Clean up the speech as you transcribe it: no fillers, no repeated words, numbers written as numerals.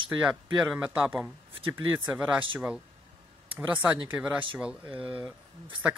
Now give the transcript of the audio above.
Что я первым этапом в теплице выращивал, в рассаднике выращивал в